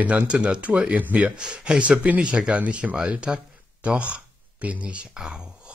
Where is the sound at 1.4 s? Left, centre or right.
Centre.